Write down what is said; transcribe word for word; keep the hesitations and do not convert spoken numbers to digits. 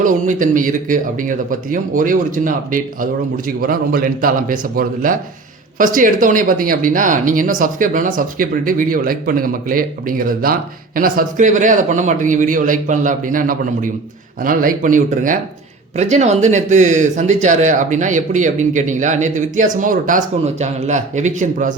எவ்வளோ உண்மைத்தன்மை இருக்குது அப்படிங்கிறத பற்றியும் ஒரே ஒரு சின்ன அப்டேட் அதோட முடிச்சுக்க போகிறேன். ரொம்ப லென்த்தாலாம் பேச போகிறதில்ல. ஃபஸ்ட்டு எடுத்தோடனே பார்த்தீங்க அப்படின்னா, நீங்கள் இன்னும் சப்ஸ்கிரைப் பண்ணால் சப்ஸ்கிரைப் பண்ணிவிட்டு வீடியோ லைக் பண்ணுங்கள் மக்களே அப்படிங்கிறது தான். ஏன்னா சப்ஸ்கிரைபரே அதை பண்ண மாட்டீங்க, வீடியோ லைக் பண்ணல அப்படின்னா என்ன பண்ண முடியும்? அதனால் லைக் பண்ணி விட்டுருங்க. பிரச்சனை வந்து நேற்று சந்திச்சாரு அப்படின்னா எப்படி அப்படின்னு கேட்டிங்களா? நேற்று வித்தியாசமாக ஒரு டாஸ்க் ஒன்று வச்சாங்கல்ல, எவிக்ஷன் ப்ராசஸ்.